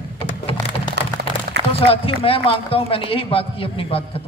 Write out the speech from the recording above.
तो साथियों, मैं मानता हूं, मैंने यही बात की, अपनी बात खत्म।